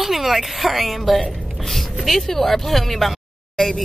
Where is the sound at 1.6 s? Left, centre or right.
Centre.